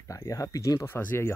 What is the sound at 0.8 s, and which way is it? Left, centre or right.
Speech, left.